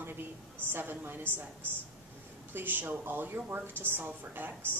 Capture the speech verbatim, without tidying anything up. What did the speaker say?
To be seven minus x. Please show all your work to solve for x.